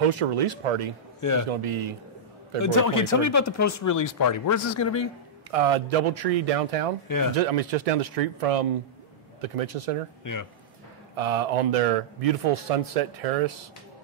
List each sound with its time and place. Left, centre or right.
0.1 s speech: right
1.2 s speech: left
1.6 s a man's voice: right
2.6 s speech: left
5.5 s a man's voice: right
7.1 s speech: left
7.3 s a man's voice: right
11.1 s a man's voice: right